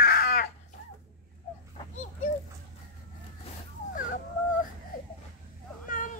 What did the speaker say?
Itu. Mama.